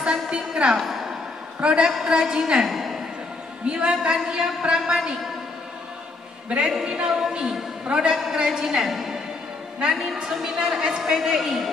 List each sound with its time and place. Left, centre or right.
0.0 s a sound: right
0.7 s a woman's voice: centre
1.6 s a man's voice: right
2.6 s a sound: centre
3.6 s a man's voice: right
6.8 s a man's voice: centre
9.8 s a woman's voice: right